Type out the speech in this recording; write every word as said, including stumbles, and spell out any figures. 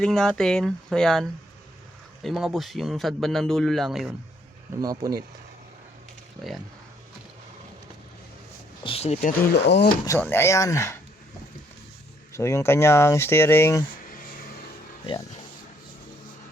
Natin. So ayan. Ay mga boss, yung sad bandang dulo lang ngayon. Yung mga punit. So ayan. So, silipin natin yung loob. So ayan. So yung kanyang steering. Ayan.